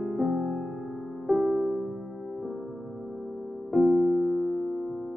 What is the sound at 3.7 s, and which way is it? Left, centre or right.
Music, centre.